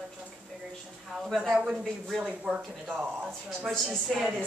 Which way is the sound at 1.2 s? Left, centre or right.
Centre.